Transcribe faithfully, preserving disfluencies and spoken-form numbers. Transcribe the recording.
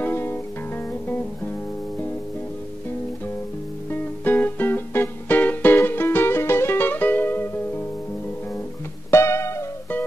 (no speech)